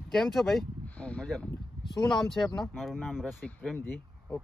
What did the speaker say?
કેમ છો ભાઈ? હું મજામાં. શું નામ છે આપના? મારું નામ રસિક પ્રેમજી.